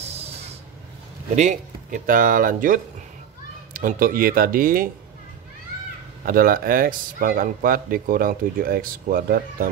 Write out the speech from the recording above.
Jadi kita lanjut. Untuk Y tadi adalah X pangkat 4 dikurang 7X kuadrat.